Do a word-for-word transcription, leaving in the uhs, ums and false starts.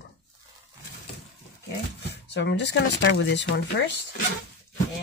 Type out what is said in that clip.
Okay, so I'm just gonna start with this one first.